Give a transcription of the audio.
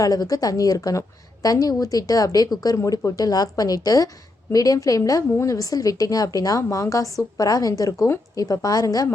அளவுக்கு தண்ணி இருக்கணும். தண்ணி ஊற்றிட்டு அப்படியே குக்கர் மூடி போட்டு லாக் பண்ணிவிட்டு மீடியம் ஃப்ளேமில் 3 விசில் விட்டிங்க அப்படின்னா மாங்காய் சூப்பராக வெந்திருக்கும். இப்போ பாருங்கள்,